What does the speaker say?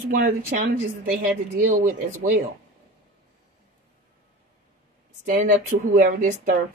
One of the challenges that they had to deal with as well. Standing up to whoever this third